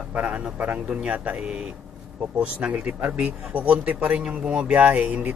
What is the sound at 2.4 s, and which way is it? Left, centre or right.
Speech, centre.